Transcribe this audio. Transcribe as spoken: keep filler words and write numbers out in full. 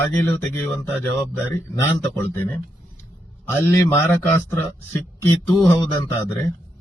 ಬಾಗಿಲು ತೆಗೆಯುವಂತ ಜವಾಬ್ದಾರಿ ನಾನ್ ತಕೊಳ್ತೇನೆ. ಅಲ್ಲಿ ಮಾರಕಾಸ್ತ್ರ ಸಿಕ್ಕಿತೂ ಹೌದಂತಾದ್ರೆ.